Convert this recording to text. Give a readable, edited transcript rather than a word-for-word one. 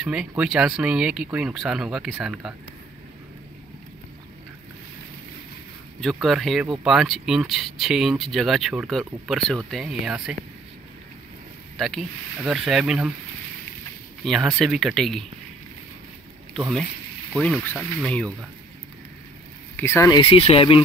इसमें कोई चांस नहीं है कि कोई नुकसान होगा किसान का। जो कर है वो 5 इंच 6 इंच जगह छोड़कर ऊपर से होते हैं यहाँ से, ताकि अगर सोयाबीन हम यहाँ से भी कटेगी तो हमें कोई नुकसान नहीं होगा। किसान ऐसी सोयाबीन।